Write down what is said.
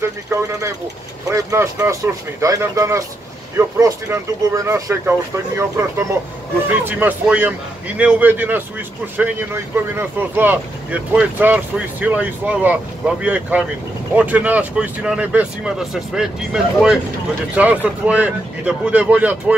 Zemlji kao i na nebu. Hleb naš nasušni daj nam danas i oprosti nam dugove naše, kao što i mi opraštamo dužnicima svojim, i ne uvedi nas u iskušenje, no izbavi nas od zla, jer Tvoje carstvo i sila i slava vovijek. Amin. Oče naš koji si na nebesima, da se sveti ime Tvoje, dođe carstvo Tvoje i da bude volja Tvoja.